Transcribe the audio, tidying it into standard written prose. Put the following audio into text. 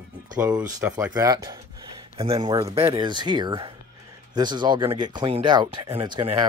clothes, stuff like that. And then where the bed is here, this is all going to get cleaned out, and it's going to have